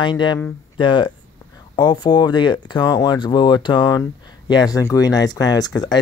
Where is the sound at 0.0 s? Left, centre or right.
Centre.